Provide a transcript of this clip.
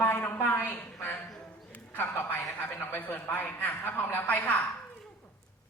ใบน้องใบมา คำต่อไปนะคะ เป็นน้องใบเฟิร์นใบอ่ะถ้าพร้อมแล้วไปค่ะ